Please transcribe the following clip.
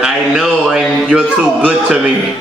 I know, and you're too good to me.